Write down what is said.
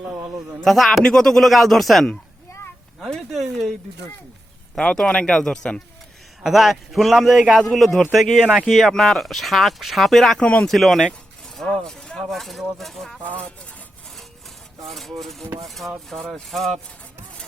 চাচা, আপনি কতগুলো গাছ ধরছেন? আমি তো এই ধরছি। তাও তো অনেক গাছ ধরছেন। আচ্ছা, শুনলাম যে এই গাছগুলো ধরতে গিয়ে নাকি আপনার সাপের আক্রমণ ছিল অনেক। হ্যাঁ, সাপ আছে, অজগর সাপ, তারপর বোমা সাপ, দাঁড়ায় সাপ।